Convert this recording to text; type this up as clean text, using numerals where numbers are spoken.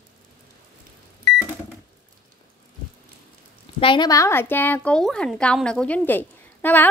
Đây nó báo là tra cứu thành công nè cô chú anh chị. Nó báo.